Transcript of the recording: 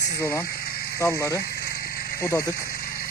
Siz olan dalları budadık.